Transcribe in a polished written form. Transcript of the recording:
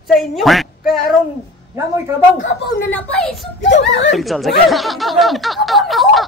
Sa inyo. Kaya aron namoy kabaw. Kabaw na na ba? Ito man. चल्छ क्या? Kabaw na oh.